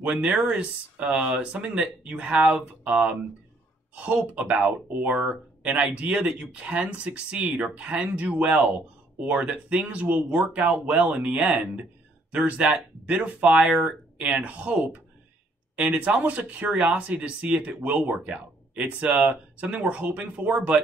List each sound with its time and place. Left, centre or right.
0.0 s speech: centre